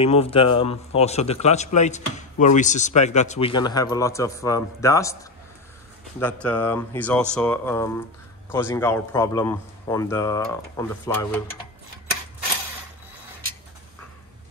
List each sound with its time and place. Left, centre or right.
0.0 s a man's voice: centre
6.1 s a man's voice: centre